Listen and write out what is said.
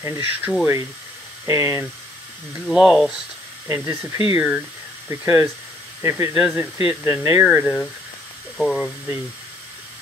and destroyed and lost and disappeared, because if it doesn't fit the narrative of the